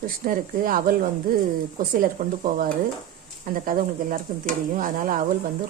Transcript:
கிருஷ்ணருக்கு அவல் வந்து குசேலர் கொண்டு போவார். அந்த கதை உங்களுக்கு எல்லாருக்கும் தெரியும். அதனால் அவல் வந்து